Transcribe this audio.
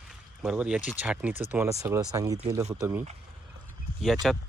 बरोबर. याची छाटणीचं तुम्हाला सगळं सांगितलेलं होतं मी. याच्यात.